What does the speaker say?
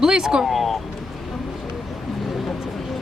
Близько.